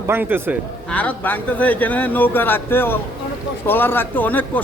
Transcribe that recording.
ভাঙতেছে। আড়ত ভাঙতেছে, এখানে নৌকা রাখতে, ট্রলার রাখতে অনেক কষ্ট।